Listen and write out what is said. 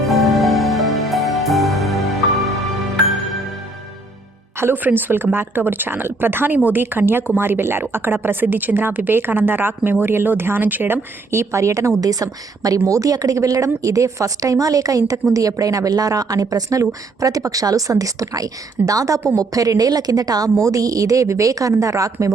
Hello friends, welcome back to our channel. ప్రధాని మోదీ కన్యాకుమారి వెళ్లారు. అక్కడ ప్రసిద్ధి చెందిన వివేకానంద రాక్ మెమోరియల్లో ధ్యానం చేయడం ఈ పర్యటన ఉద్దేశం. మరి మోదీ అక్కడికి వెళ్లడం ఇదే ఫస్ట్ టైమా లేక ఇంతకుముందు ఎప్పుడైనా వెళ్లారా అనే ప్రశ్నలు ప్రతిపక్షాలు సంధిస్తున్నాయి. దాదాపు 32 ఏళ్ల కిందట మోదీ ఇదే వివేకానంద రాక్